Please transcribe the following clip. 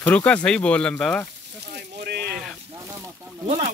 فاروقا صحیح بول لیندا وا۔